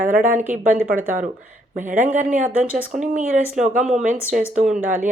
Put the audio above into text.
కదలడానికి ఇబ్బంది పడతారు. మేడం గారిని అర్థం చేసుకుని మీరే స్లోగా మూమెంట్స్ చేస్తూ ఉండాలి.